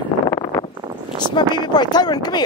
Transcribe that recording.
It's my baby boy. Tyron, come here.